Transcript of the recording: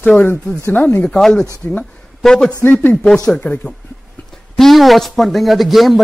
இருந்துச்சுன்னா நீங்க கால் வச்சிட்டீங்கன்னா perfect sleeping posture கிடைக்கும். டிவி வாட்ச் பண்றீங்க, இல்லாட்டி கேம்.